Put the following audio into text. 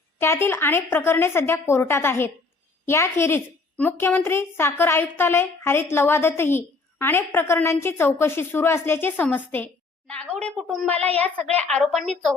त्यातील अनेक प्रकरणे सध्या कोर्टात आहेत. याखेरीज मुख्यमंत्री साखर आयुक्तालय, हरित लवादातही अनेक प्रकरणांची चौकशी सुरू असल्याचे समजते. नागवडे कुटुंबाला या सगळ्या आरोपांनी.